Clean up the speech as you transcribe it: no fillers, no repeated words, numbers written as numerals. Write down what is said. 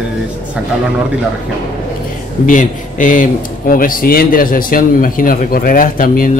San Carlos Norte y la región. Bien, como presidente de la asociación, me imagino recorrerás también.